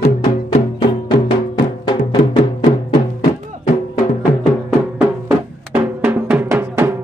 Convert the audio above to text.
(no speech)